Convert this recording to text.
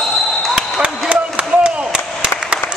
Get on the floor.